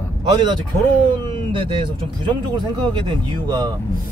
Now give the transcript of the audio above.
아, 근데 나 이제 결혼에 대해서 좀 부정적으로 생각하게 된 이유가.